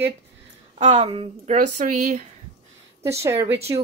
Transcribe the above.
Grocery to share with you.